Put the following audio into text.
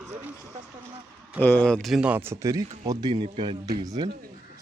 12 рік, 1,5 дизель.